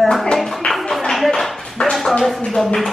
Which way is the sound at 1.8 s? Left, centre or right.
Left.